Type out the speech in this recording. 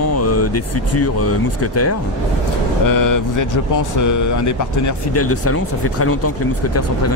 Des futurs mousquetaires. Vous êtes, je pense, un des partenaires fidèles de Salon. Ça fait très longtemps que les mousquetaires sont très